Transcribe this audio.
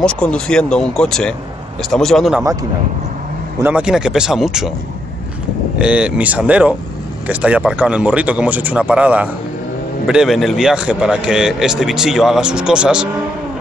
Estamos conduciendo un coche, estamos llevando una máquina que pesa mucho. Mi Sandero, que está ya aparcado en el morrito, que hemos hecho una parada breve en el viaje para que este bichillo haga sus cosas.